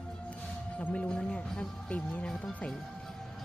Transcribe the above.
เราไม่รู้นะเนี่ยถ้าธีมนี้นะก็ต้องใส่